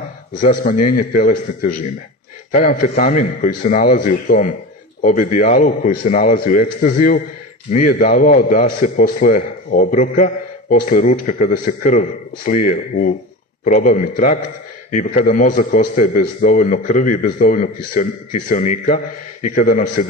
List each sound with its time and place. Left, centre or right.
0.6 s a man's voice: left